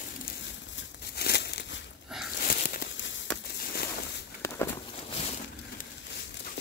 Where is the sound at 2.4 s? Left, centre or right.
Left.